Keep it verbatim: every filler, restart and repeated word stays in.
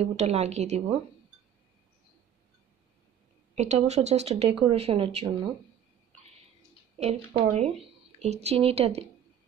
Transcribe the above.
লেবুটা লাগিয়ে দিব। এটা অবশ্য জাস্ট ডেকোরেশনের জন্য। এরপরে এই চিনিটা।